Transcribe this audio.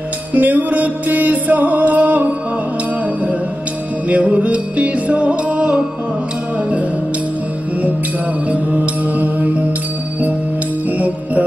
Nivrutti Sopan, Nivrutti Sopan, Muktabai, Mukta.